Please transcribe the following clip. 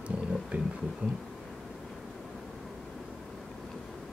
No, not painful. Huh?